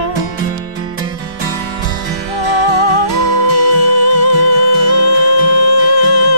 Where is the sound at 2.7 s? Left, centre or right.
Left.